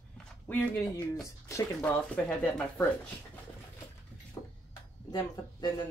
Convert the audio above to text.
We are going to use chicken broth because I had that in my fridge. Then